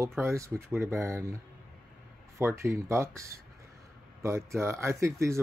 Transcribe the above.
Price, which would have been 14 bucks. But I think these are